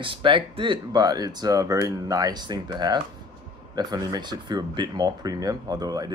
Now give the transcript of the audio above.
Expect it, but it's a very nice thing to have. Definitely makes it feel a bit more premium, although like